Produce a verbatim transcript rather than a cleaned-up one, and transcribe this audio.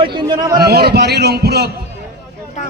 মোর বাড়ি রংপুরত।